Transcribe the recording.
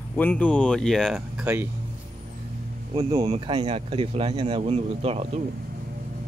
温度也可以。温度我们看一下克利夫兰现在温度是多少度？